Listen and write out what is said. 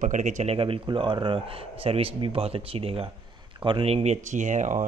पकड़ के चलेगा बिल्कुल, और सर्विस भी बहुत अच्छी देगा। कॉर्नरिंग भी अच्छी है। और।